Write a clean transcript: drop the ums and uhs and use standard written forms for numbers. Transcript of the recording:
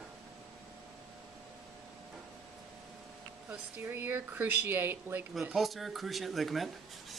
Posterior cruciate ligament. For the posterior cruciate ligament.